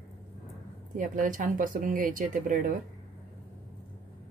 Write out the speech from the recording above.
ती आपल्याला छान पसरून घ्यायची आहे ते ब्रेडवर.